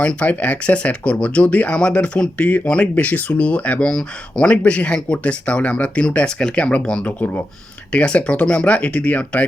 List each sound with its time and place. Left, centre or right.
0.0 s speech: left